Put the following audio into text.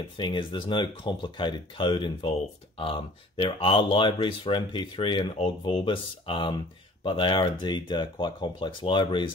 Thing is, there's no complicated code involved. There are libraries for MP3 and Ogg Vorbis, but they are indeed quite complex libraries.